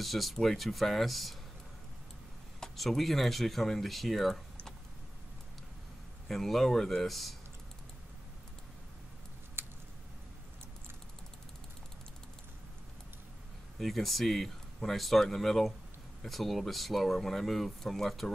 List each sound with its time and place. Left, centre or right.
0.0 s speech: centre
2.6 s speech: centre
6.2 s speech: centre
9.6 s a sound: right
13.7 s speech: centre